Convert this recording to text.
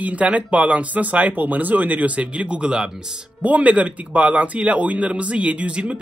internet bağlantısına sahip olmanızı öneriyor sevgili Google abimiz. Bu 10 megabitlik bağlantıyla oyunlarımızı 720p.